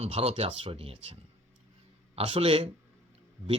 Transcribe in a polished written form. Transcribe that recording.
ভারতে আশ্রয় নিয়েছেন। আসলে।